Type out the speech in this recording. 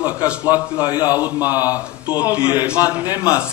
Kaš platila, ja odmah to ti je, ma nema.